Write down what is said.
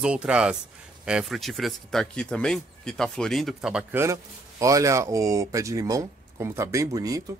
Outras frutíferas que tá aqui também, que tá florindo, que tá bacana. Olha o pé de limão, como tá bem bonito.